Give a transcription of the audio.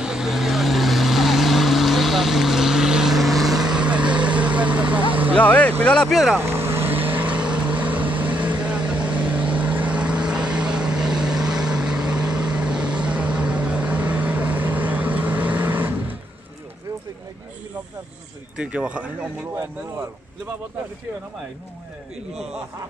Cuidado, cuidado la piedra. Tiene que bajar. Levaba o traje cheo nada máis, non é?